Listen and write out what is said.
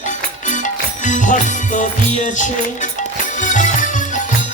হস্ত দিয়েছে।